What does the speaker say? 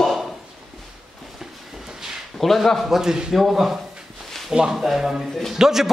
Kolega, i ovoga. Polako. Dođi.